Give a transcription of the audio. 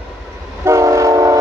(no speech)